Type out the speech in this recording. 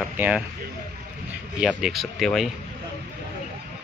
हैं, ये आप देख सकते हो भाई।